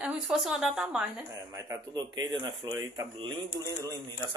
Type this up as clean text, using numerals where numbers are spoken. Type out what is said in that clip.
É ruim se fosse uma data a mais, né? É, mas tá tudo ok, dona Flor aí, tá lindo, lindo, lindo, lindo. Essa